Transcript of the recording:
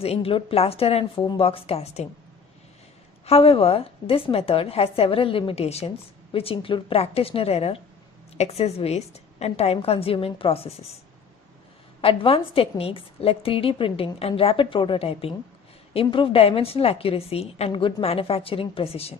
Include plaster and foam box casting. However, this method has several limitations, which include practitioner error, excess waste, and time-consuming processes. Advanced techniques like 3D printing and rapid prototyping improve dimensional accuracy and good manufacturing precision.